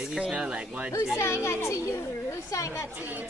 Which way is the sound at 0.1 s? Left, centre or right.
Centre.